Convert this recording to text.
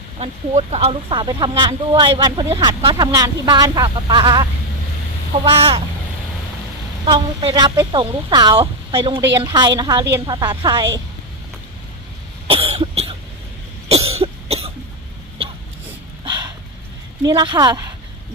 วันพุธก็เอาลูกสาวไปทำงานด้วย วันพฤหัสก็ทำงานที่บ้านค่ะป๊าป๊า เพราะว่า ต้องไปรับไปส่งลูกสาวไปโรงเรียนไทยนะคะ เรียนภาษาไทย นี่แหละค่ะ